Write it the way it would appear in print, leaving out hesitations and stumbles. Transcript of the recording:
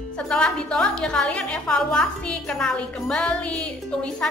Setelah ditolak ya kalian evaluasi, kenali kembali tulisan.